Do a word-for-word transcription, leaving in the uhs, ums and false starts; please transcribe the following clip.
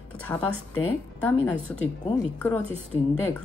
잡았을 때 땀이 날 수도 있고 미끄러질 수도 있는데.